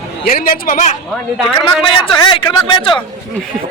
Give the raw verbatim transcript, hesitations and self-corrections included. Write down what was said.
ఎనిమిది ఎంచు మామ. ఇక్కడ మాకు పోయొచ్చు. ఏ, ఇక్కడ మాకు పోయొచ్చు.